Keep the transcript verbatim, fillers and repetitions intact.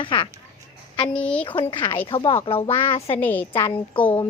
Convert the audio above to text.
ค่ะ อันนี้คนขายเขาบอกเราว่าเสน่ห์จันทร์โก